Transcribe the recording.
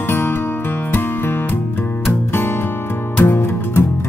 (no speech)